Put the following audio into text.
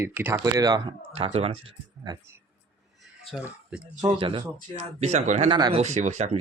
কি ঠাকুরের ঠাকুর বানাচ্ছিল? আচ্ছা। চলো। চলো, বিশ্রাম করুন। হ্যাঁ, না না, বসছি বসছি আপনি।